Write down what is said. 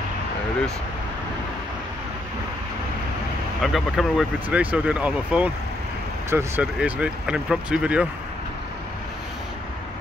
There it is. I've got my camera with me today, so I'm doing it on my phone, because as I said, it is an impromptu video.